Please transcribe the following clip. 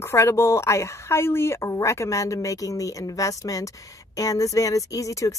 Incredible. I highly recommend making the investment, and this van is easy to